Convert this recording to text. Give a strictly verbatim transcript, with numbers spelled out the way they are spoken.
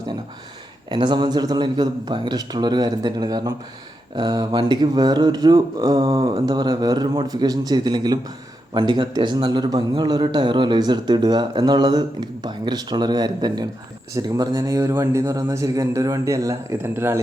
ഞാൻ എന്നെ സംബന്ധിച്ചിടത്തോളം എനിക്കത് ഭയങ്കര ഇഷ്ടമുള്ളൊരു കാര്യം തന്നെയാണ്. കാരണം വണ്ടിക്ക് വേറൊരു എന്താ പറയുക, വേറൊരു മോഡിഫിക്കേഷൻ ചെയ്തില്ലെങ്കിലും വണ്ടിക്ക് അത്യാവശ്യം നല്ലൊരു ഭംഗിയുള്ളൊരു ടയറോ അലോയ്സ് എടുത്ത് ഇടുക എന്നുള്ളത് എനിക്ക് ഭയങ്കര ഇഷ്ടമുള്ളൊരു കാര്യം തന്നെയാണ്. ശരിക്കും പറഞ്ഞാൽ ഈ ഒരു വണ്ടി എന്ന് പറയുന്നത് ശരിക്കും എന്റെ ഒരു വണ്ടിയല്ല, ഇതെന്റെ ഒരു അളിയന്റെ.